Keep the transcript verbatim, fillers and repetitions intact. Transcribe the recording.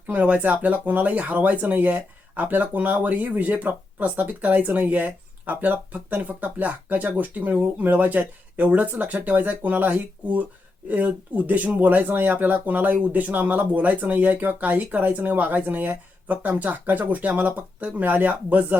मिळवायचं आहे. आपल्याला कोणालाही हरवायचं नाही आहे, आपल्याला कोणावरही विजय प्र प्रस्थापित करायचं नाही आहे. आपल्याला फक्त आणि फक्त आपल्या हक्काच्या गोष्टी मिळवू मिळवायच्या आहेत, एवढंच लक्षात ठेवायचं आहे. कोणालाही कु अ, उद्देशून बोलायचं नाही आपल्याला, कोणालाही उद्देशून आम्हाला बोलायचं नाही आहे किंवा काही करायचं नाही, वागायचं नाही आहे. फक्त आमच्या हक्काच्या गोष्टी आम्हाला फक्त मिळाल्या, बस झालं.